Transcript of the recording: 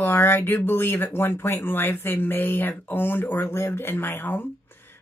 Are. I do believe at one point in life they may have owned or lived in my home.